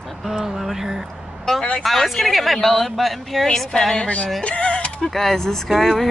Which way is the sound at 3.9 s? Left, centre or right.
Left.